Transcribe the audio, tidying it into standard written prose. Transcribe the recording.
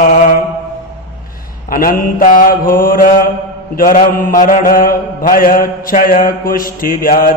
अनंताघोर ज्वरं मरण भय क्षय कुष्ठि व्याधि।